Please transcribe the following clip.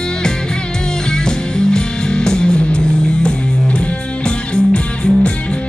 (no speech)